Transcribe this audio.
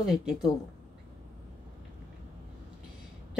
De todo.